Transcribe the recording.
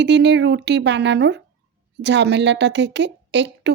দিনের রুটি বানানোর ঝামেলাটা থেকে একটু।